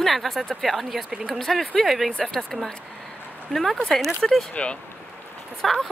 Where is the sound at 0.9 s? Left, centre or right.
Centre.